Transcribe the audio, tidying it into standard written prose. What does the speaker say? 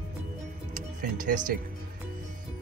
Fantastic.